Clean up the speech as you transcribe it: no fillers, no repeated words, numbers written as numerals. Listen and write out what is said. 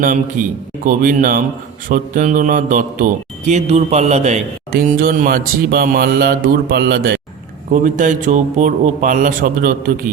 নাম কি? কবির নাম সত্যেন্দ্রনাথ দত্ত। কে দূর পাল্লা দেয়? তিনজন মাঝি বা মাল্লা দূর পাল্লা দেয়। কবিতায় চৌপড় ও পাল্লা শব্দের অর্থ কী?